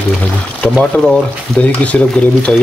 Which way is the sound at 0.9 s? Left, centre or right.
Centre.